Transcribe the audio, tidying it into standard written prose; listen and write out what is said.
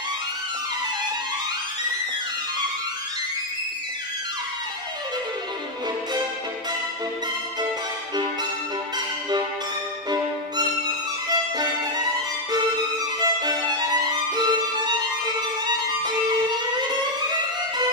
(no speech)